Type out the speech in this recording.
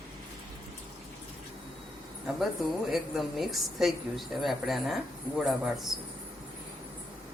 આ બધું એકદમ મિક્સ થઈ ગયું છે. હવે આપણે આના ગોળા વાળશું.